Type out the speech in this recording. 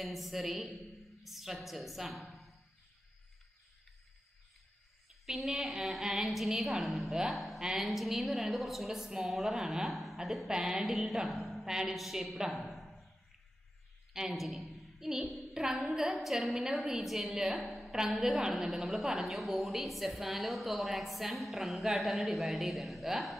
Sensory structures ആണ്. പിന്നെ ആന്റിനെ കാണുന്നുണ്ട്. ആന്റിനി എന്ന് പറയുന്നത് കുറച്ചും കൂടെ സ്മോളർ ആണ്. അത് പാഡിൽഡ് ആണ്, പാഡിൽ ഷേപ്ഡ് ആണ് ആന്റിനി. ഇനി ട്രങ്ക്, ടെർമിനൽ റീജിയനിൽ ട്രങ്ക് കാണുന്നുണ്ട്. നമ്മൾ പറഞ്ഞു body cephalo thorax and trunk ആയിട്ടാണ് ഡിവൈഡ് ചെയ്തിരുന്നത്.